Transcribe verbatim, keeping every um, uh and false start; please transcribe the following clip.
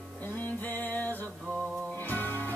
Invisible.